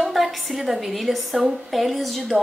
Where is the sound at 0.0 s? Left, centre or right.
Centre.